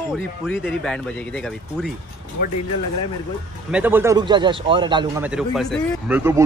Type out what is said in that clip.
पूरी पूरी तेरी बैंड बजेगी देख अभी पूरी। बहुत डेंजर लग रहा है मेरे को। मैं तो बोलता हूँ रुक जा जश, और डालूंगा मैं तेरे ऊपर से। मैं तो।